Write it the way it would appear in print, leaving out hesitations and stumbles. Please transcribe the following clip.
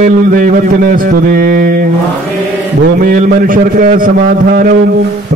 ദൈവത്തിന് സ്തുതി. ഭൂമിയിൽ മനുഷ്യർക്ക് സമാധാനവും.